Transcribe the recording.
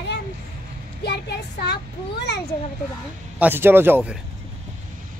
प्यारे प्यारे साफ फूल वाली जगह पे जा रहे हैं। अच्छा, चलो जाओ फिर।